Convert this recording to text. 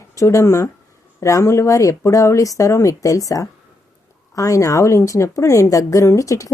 చూడమ్మా, రాములు వారు ఎప్పుడు ఆవులిస్తారో మీకు తెలుసా? ఆయన ఆవులించినప్పుడు నేను దగ్గరుండి చిటిక.